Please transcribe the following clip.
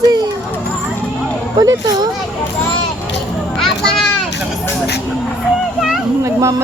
Kulit oh. Nagmama.